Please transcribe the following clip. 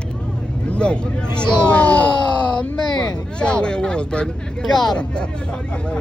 Low. Oh, man. Show where it was, buddy. Got him.